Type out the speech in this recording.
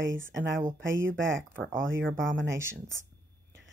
And I will pay you back for all your abominations.